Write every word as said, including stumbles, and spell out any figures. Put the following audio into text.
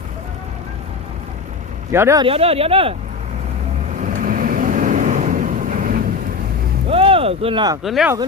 เดี๋ยวเด้อเดี๋ยวเด้อเดี๋ยวเด้อ เออขึ้นละขึ้นแล้วขึ้น.